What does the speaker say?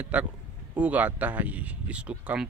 तक उग आता है ये। इसको कम।